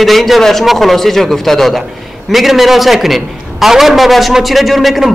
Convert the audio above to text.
در اینجا بر شما خلاصه جا گفته داده. می‌گیرم اینا سعی کنین. اول ما بر شما چی را جور می‌کنم؟